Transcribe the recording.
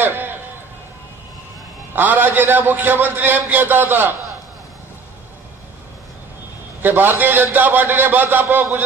આ રાજ્યના મુખ્યમંત્રી એમ કહેતા હતા કે ભારતીય જનતા પાર્ટીને મત આપો.